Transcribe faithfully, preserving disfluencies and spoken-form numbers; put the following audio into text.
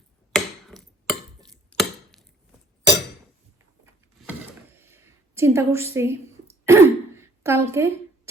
চিন্তা করছি কালকে।